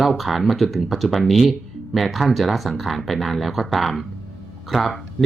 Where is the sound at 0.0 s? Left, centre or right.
Centre.